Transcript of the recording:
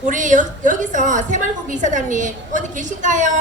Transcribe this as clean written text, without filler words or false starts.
우리 여기서 새마을금고 이사장님 어디 계신가요?